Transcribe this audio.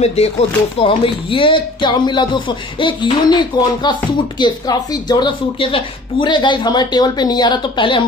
देखो दोस्तों हमें ये क्या मिला दोस्तों, एक यूनिकॉर्न का सूटकेस, काफी जबरदस्त सूटकेस है। पूरे गाइस हमारे टेबल पे नहीं आ रहा, तो पहले हम।